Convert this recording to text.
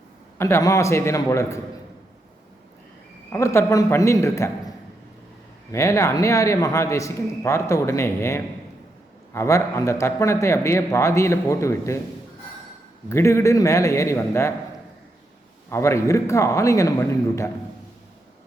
அன்று அமாவாசை தினம் போல இருக்கு. அவர் தர்ப்பணம் பண்ணின்னு இருக்கார். மேலே அன்னையாரிய மகாதேசிகன் பார்த்த உடனேயே அவர் அந்த தர்ப்பணத்தை அப்படியே பாதியில் போட்டுவிட்டு கிடுகிடுன்னு மேலே ஏறி வந்தார். அவரை இருக்க ஆலிங்கனம் பண்ணிட்டு விட்டார்.